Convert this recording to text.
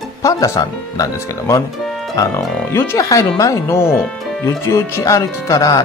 パンダさんなんですけどもね、幼稚園入る前のよちよち歩きから。